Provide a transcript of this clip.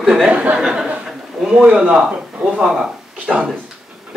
ってね、思うようなオファーが来たんです。